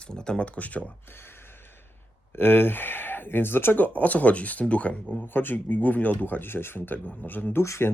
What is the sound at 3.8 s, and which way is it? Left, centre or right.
Speech, left.